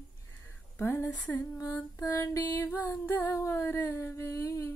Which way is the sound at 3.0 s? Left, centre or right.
Left.